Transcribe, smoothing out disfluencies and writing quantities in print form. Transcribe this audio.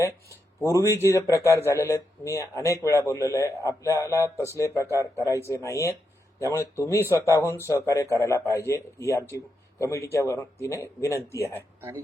पूर्वी जे जे प्रकार झालेले आहेत, मी अनेक वेळा बोललेलो आहे, आपल्याला तसले प्रकार करायचे नाही आहेत. त्यामुळे तुम्ही स्वतःहून सहकार्य करायला पाहिजे, ही आमची कमिटीच्या वतीने विनंती आहे. आणि.